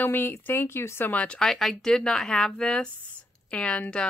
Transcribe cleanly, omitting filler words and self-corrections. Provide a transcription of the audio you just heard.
Naomi, thank you so much. I did not have this, and